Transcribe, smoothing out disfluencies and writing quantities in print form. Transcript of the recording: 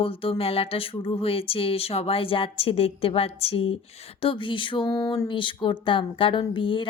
বলতো মেলাটা শুরু হয়েছে, সবাই যাচ্ছে দেখতে পাচ্ছি। তো ভীষণ মিস করতাম, কারণ বিয়ের।